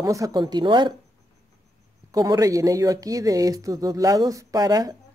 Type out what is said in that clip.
Vamos a continuar como rellené yo aquí de estos dos lados para